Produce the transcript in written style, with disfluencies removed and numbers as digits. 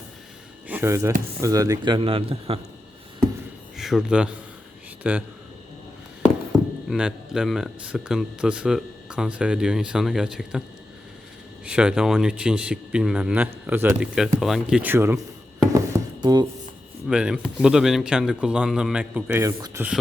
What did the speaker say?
Şöyle özellikler nerede? Heh. Şurada işte netleme sıkıntısı kanser ediyor insanı gerçekten. Şöyle 13 inçlik bilmem ne özellikler falan geçiyorum. Bu benim. Bu da benim kendi kullandığım MacBook Air kutusu.